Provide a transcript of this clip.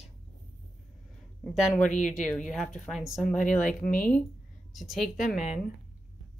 Then what do you do? You have to find somebody like me to take them in.